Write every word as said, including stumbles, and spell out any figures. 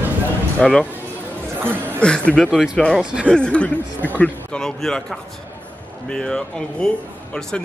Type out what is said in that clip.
Alors? C'est cool. C'était bien ton expérience? Ouais, c'était cool. C'était cool. T'en as oublié la carte. Mais euh, en gros, Olsen.